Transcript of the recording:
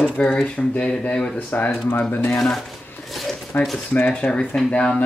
It varies from day to day with the size of my banana. I like to smash everything down.